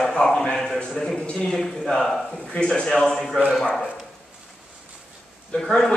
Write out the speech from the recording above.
Property managers so they can continue to increase their sales and grow their market. The current